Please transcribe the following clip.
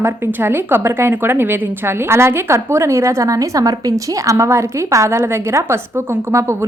సమర్పించాలి. కొబ్బరికాయను కూడా నివేదించాలి. అలాగే కర్పూర నీరాజనాన్ని సమర్పించి అమ్మవారికి పాదాల దగ్గర పసుపు, కుంకుమ, పువ్వులు.